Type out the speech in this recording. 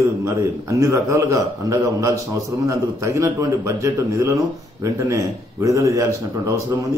మరి అన్ని రకాలుగా అండగా ఉండాల్సిన అవసరం ఉంది. అందుకు తగినటువంటి బడ్జెట్ నిధులను వెంటనే విడుదల చేయాల్సినటువంటి అవసరం ఉంది.